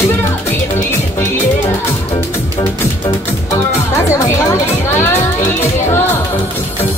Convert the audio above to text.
多謝文哥。